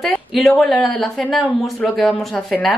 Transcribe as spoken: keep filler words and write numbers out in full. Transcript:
Y luego en la hora de la cena os muestro lo que vamos a cenar.